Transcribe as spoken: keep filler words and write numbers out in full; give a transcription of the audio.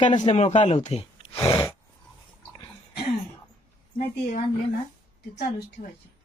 काय नसल्यामुळं काय होते? नाही, ते आणले ना, ते चालूच ठेवायचे.